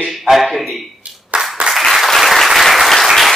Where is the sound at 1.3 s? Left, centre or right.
Right.